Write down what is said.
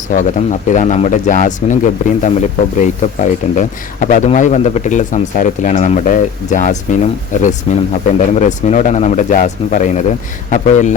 സ്വാഗതം. അപ്പോൾ ഇതാ നമ്മുടെ ജാസ്മിനും ഗബ്രിയും തമ്മിലിപ്പോൾ ബ്രേക്കപ്പ് ആയിട്ടുണ്ട്. അപ്പോൾ അതുമായി ബന്ധപ്പെട്ടുള്ള സംസാരത്തിലാണ് നമ്മുടെ ജാസ്മിനും റസ്മിനും. അപ്പോൾ എന്തായാലും റസ്മിനോടാണ് നമ്മുടെ ജാസ്മിൻ പറയുന്നത്. അപ്പോൾ